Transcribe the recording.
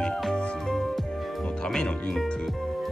熱のためのインク。